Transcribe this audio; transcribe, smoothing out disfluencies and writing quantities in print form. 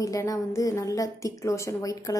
இல்லைன்னா வந்து நல்ல திக் lotion white colour.